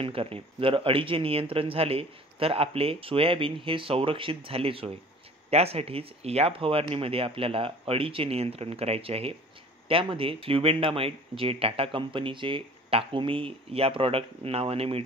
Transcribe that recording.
करणे. जर अळीचे नियंत्रण झाले तर आपले सोयाबीन हे संरक्षित झालेच होय. त्यासाठीच या फवारणीमध्ये आपल्याला अळीचे नियंत्रण करायचे आहे. त्यामध्ये फ्लुबेंडामाइड जे टाटा कंपनीचे टाकुमी या प्रॉडक्ट नावाने मिळते.